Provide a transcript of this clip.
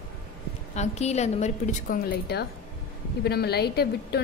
கீழே அந்த மாதிரி பிடிச்சிக்கோங்க லைட்டாக. இப்போ நம்ம லைட்டாக விட்டோம்.